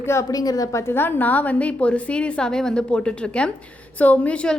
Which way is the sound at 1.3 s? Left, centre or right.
Left.